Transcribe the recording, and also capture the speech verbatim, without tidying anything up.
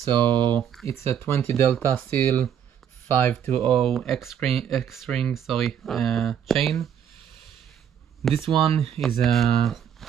So it's a twenty Delta Seal five two oh X ring, X ring, sorry, uh, chain. This one is a